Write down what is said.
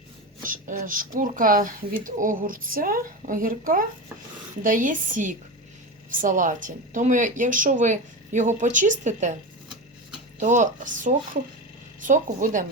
Шкурка від огірка дає сік в салаті. Тому якщо ви його почистите, то соку буде.